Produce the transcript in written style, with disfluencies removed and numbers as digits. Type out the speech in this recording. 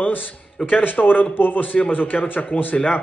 Eu quero estar orando por você, mas eu quero te aconselhar.